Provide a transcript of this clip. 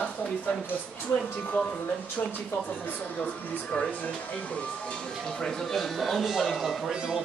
After this time it was 24,000 men, 24,000 soldiers in this quarry in 8 days. And for example, in only one little quarry, the whole